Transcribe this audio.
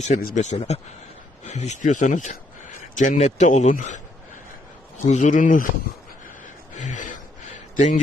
Mesela istiyorsanız cennette olun. Huzurunu denge.